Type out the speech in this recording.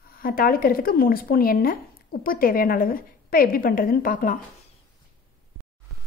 தாளிக்கிறதுக்கு 3 ஸ்பூன் எண்ணெய், உப்பு தேவையான அளவு. இப்போ எப்படி பண்ணுறதுன்னு பார்க்கலாம்.